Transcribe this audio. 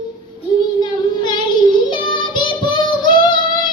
ഇനി നമ്മളില്ലാതെ പോകുവാൻ.